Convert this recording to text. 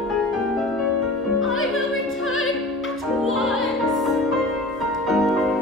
I will return at once.